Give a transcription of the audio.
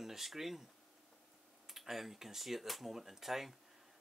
On the screen, you can see at this moment in time.